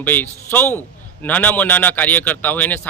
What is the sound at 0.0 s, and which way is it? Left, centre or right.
Speech, centre.